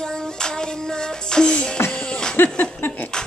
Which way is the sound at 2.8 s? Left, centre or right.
Left.